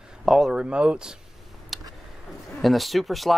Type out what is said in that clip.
All the remotes. And the SuperSlide.